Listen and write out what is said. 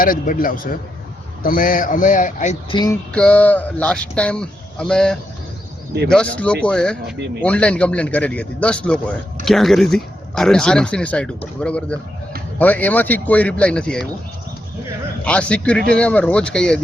ત્યારે જ બદલાવશે. અમે I think last time અમે 10 લોકોએ ઓનલાઈન કમ્પ્લેન કરેલી હતી, 10 લોકોએ. ક્યાં કરી હતી? આરએમસી? આરએમસીની સાઇટ ઉપર, બરોબર છે. હવે એમાંથી કોઈ રિપ્લાય નથી આવ્યો. આ સિક્યુરિટીને અમે રોજ કહીએ.